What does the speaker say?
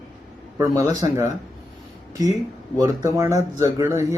पण मला सांगा की वर्तमानात जगणं ही